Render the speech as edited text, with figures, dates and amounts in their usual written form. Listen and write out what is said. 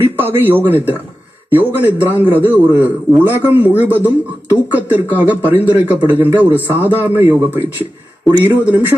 குறிப்பாக யோக நித்ரா. யோக நித்ராங்கிறது ஒரு உலகம் முழுவதும் தூக்கத்திற்காக பரிந்துரைக்கப்படுகின்ற ஒரு சாதாரண யோக பயிற்சி. ஒரு 20 நிமிஷம்.